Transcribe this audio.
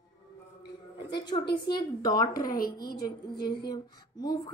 ऐसे छोटी सी एक डॉट रहेगी जिसकी हम मूव।